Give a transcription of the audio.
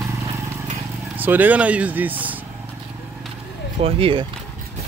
So they're gonna use this for here.